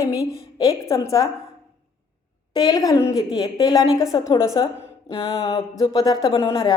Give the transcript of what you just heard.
मी 1 चमचा तेल घालून घेते. तेलाने कसं थोडंसं जो पदार्थ बनवणार आहे.